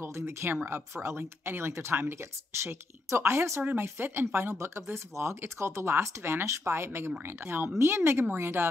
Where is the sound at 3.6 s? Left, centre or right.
Right.